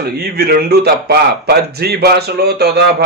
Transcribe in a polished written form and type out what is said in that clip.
ఇవి రెండు తప్ప పర్జీ భాషలో తొదా.